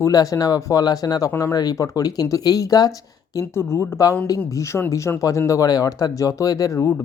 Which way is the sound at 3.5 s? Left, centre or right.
Left.